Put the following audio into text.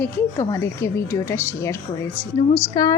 থেকেই তোমাদেরকে ভিডিওটা শেয়ার করেছি। নমস্কার।